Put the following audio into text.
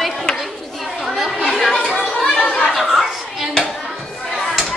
Twee producten die je van melk kunt maken. Kaas en yoghurt.